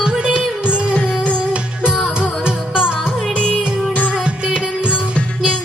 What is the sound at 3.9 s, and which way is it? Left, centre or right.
Music, left.